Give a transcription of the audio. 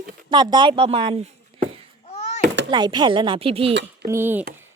ตัดได้ประมาณ หลายแผ่นแล้วนะพี่ๆนี่